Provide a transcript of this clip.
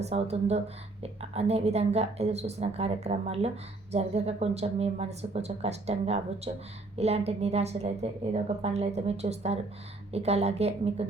అవుతుందో అనే విధంగా ఎదురు చూస్తున్న కార్యక్రమాల్లో జరగక కొంచెం మీ మనసు కొంచెం కష్టంగా అవ్వచ్చు. ఇలాంటి నిరాశలు అయితే ఏదో ఒక పనులు అయితే మీరు చూస్తారు. ఇక అలాగే మీకు.